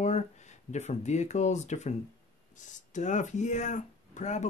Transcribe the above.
Different vehicles, different stuff. Yeah, probably.